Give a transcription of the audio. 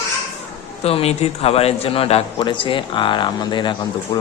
তো মিঠির খাবারের জন্য ডাক পড়েছে, আর আমাদের এখন দুপুর।